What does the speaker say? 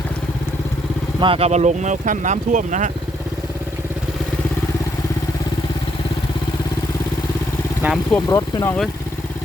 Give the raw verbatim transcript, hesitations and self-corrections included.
มากับอลงนะท่านน้ำท่วมนะฮะ น้ำท่วมรถพี่น้องเอ้ย